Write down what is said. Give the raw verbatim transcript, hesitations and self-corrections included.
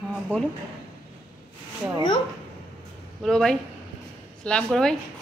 हाँ बोलो, क्या हुआ? बोलो भाई, सलाम करो भाई।